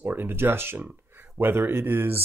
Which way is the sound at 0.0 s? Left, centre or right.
Right.